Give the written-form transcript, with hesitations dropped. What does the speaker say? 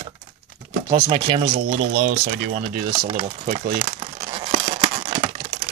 Plus, my camera's a little low, so I do want to do this a little quickly.